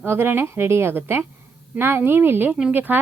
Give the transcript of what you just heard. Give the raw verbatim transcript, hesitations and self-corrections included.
ಒಗ್ಗರಣೆ ರೆಡಿಯಾಗುತ್ತೆ. ನಾ ನೀವಿಲ್ಲಿ ನಿಮಗೆ ಖಾರ.